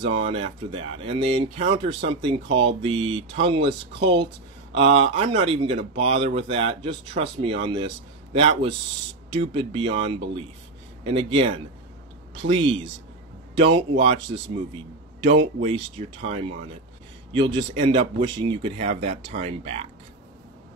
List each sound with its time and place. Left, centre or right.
0.0 s speech: right
16.3 s speech: right